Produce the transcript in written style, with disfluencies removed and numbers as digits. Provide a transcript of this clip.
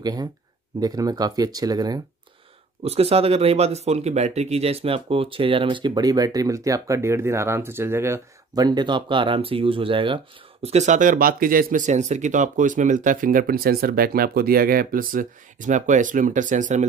हैं, देखने में काफ़ी अच्छे लग रहे हैं। उसके साथ अगर रही बात इस फ़ोन की बैटरी की जाए, इसमें आपको 6000 mAh की बड़ी बैटरी मिलती है, आपका 1.5 दिन आराम से चल जाएगा, 1 डे तो आपका आराम से यूज़ हो जाएगा। उसके साथ अगर बात की जाए इसमें सेंसर की, तो आपको इसमें मिलता है fingerprint sensor back में आपको दिया गया है, प्लस इसमें आपको एक्सेलेरोमीटर सेंसर मिलता।